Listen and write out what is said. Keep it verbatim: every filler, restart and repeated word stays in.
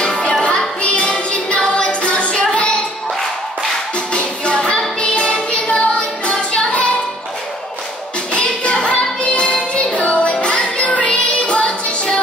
If you're happy and you know it, nod your head. If you're happy and you know it, nod your head. If you're happy and you know it, and you really want to show.